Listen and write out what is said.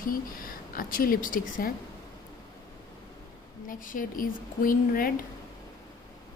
ही अच्छी लिपस्टिक्स हैं। Next shade is Queen Red.